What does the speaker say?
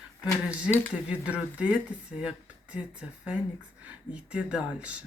Пережити, відродитися, як птиця Фенікс, і йти далі.